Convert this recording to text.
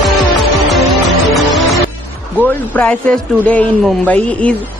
Gold prices today in Mumbai is